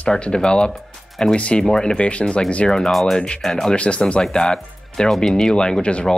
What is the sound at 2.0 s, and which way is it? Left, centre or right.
Speech, left.